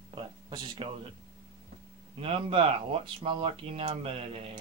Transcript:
But let's just go with it. Number. What's my lucky number today?